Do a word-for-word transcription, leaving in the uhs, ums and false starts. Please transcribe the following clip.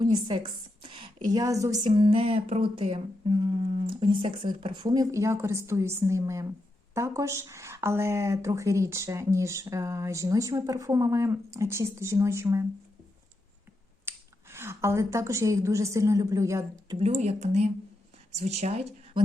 Унісекс. Я зовсім не проти унісексових парфумів, я користуюсь ними також, але трохи рідше, ніж жіночими парфумами, чисто жіночими. Але також я їх дуже сильно люблю. Я люблю, як вони звучать.